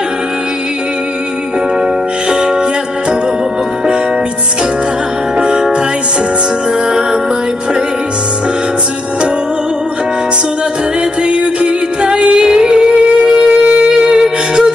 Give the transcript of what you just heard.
い。やっと見つけた大切な My place、ずっと育ててゆきたい。